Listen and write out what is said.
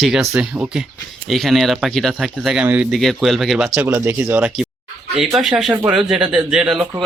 ঠিক আছে, ওকে। এখানে এরা পাখিটা থাকতে থাকে। আমি ওইদিকে কোয়েল পাখির বাচ্চাগুলো দেখি যে ওরা কি। এই পাশে আসার পরেও যেটা যেটা লক্ষ্য।